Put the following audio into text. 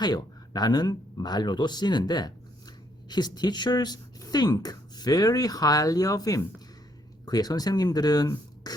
라는 말로도 쓰이는데 His teachers think very highly of him. 그의 선생님들은.